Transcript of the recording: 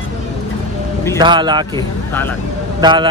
10 लाख आहे. 10 लाख. 10 लाख.